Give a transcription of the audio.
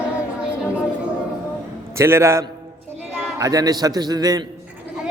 ছেলেরা আজানের সাথে সাথে।